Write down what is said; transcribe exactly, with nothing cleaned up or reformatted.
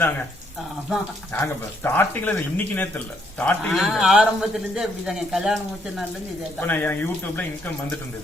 தாங்க. ஆமா. நாங்க ஸ்டார்டிங்ல இன்னைக்கு நேத்து இல்ல, ஸ்டார்டிங்ல ஆ, ஆரம்பத்துல இருந்தே இப்படிதாங்க. கல்யாணம் முடிச்ச நாள்ல இருந்து இதே தான். இப்ப நான் என் யூடியூப்ல இன்கம் வந்துட்டு இருந்தது.